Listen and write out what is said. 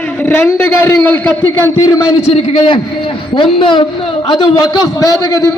രണ്ട് കാര്യങ്ങൾ കത്തിക്കാൻ തീരുമാനിച്ചിരിക്കുകയാണ്. ഒന്ന്, അത് വഖഫ് ഭേദഗതി.